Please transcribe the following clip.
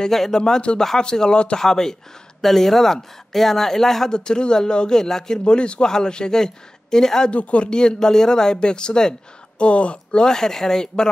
Sheegay in dhammaantoodba xabsiga loo taxaabay. Dhalinyaradan ayaana ilaa hadda tirada la ogeyn, laakiin booliisku waxaa la sheegay inay aada u kordhiyeen dhalinyarada ay beegsadeen oo loo xirxiray.